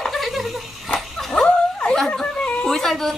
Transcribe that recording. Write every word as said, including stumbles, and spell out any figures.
어, 아이, 야, 너 보이살도.